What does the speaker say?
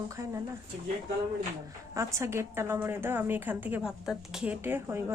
খায় না না। আচ্ছা গেট তালা মারিয়ে দাও, আমি এখান থেকে ভাত টাত খেয়ে ওই।